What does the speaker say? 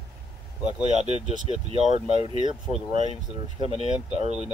Luckily, I did just get the yard mowed here before the rains that are coming in the early